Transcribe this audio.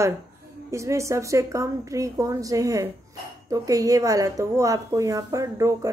इसमें सबसे कम ट्री कौन से हैं, तो कि ये वाला, तो वो आपको यहाँ पर ड्रॉ।